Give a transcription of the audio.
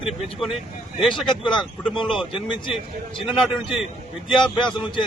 పెంచుకొని దేశగతుల కుటుంబంలో జన్మించి చిన్ననాటి నుంచి విద్యాభ్యాసం నుంచే.